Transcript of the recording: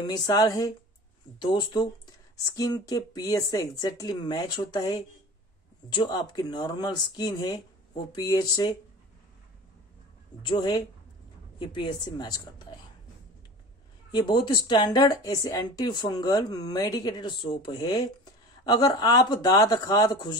मिसाल है दोस्तों, स्किन के पीएच से एग्जैक्टली मैच होता है। जो आपकी नॉर्मल स्किन है वो पीएच से जो है ये पीएच से मैच करता है। ये बहुत ही स्टैंडर्ड ऐसे anti fungal medicated soap है। अगर आप दांत खाद खुजली।